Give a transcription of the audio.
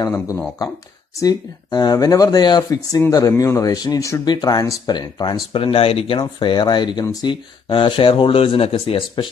നമുക്ക് നോക്കാം. See, whenever they are fixing the remuneration, it should be transparent. Transparent ആയിരിക്കണം, fair ആയിരിക്കണം. C, share ഹോൾഡേഴ്സിനൊക്കെ, C, especially.